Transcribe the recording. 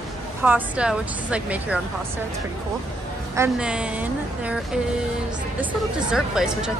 Pasta, which is like make your own pasta. It's pretty cool. And then there is this little dessert place, which I